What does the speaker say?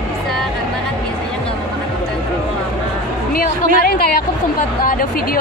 Bisa, karena kan biasanya nggak memakan waktu yang terlalu lama. Mil, kemarin kayak aku sempat ada video.